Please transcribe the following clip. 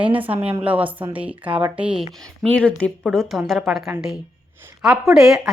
సమయంలో వస్తుంది. కాబట్టి మీరు దిప్పుడు తొందరపడకండి. అప్పుడే.